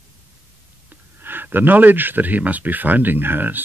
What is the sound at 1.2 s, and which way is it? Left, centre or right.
Speech, right.